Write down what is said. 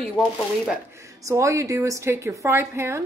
You won't believe it. So all you do is take your fry pan.